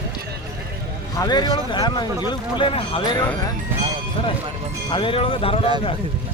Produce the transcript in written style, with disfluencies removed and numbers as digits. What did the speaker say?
ಹಾವೇರಿ ಒಳಗೆ ನಾನು ಇಳಿದ ಕೂಡಲೇ ಹಾವೇರಿ ಒಳಗೆ ಸರ್, ಹಾವೇರಿ ಒಳಗೆ, ಧಾರವಾಡ ಒಳಗೆ.